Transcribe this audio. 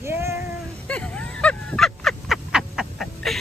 Yeah.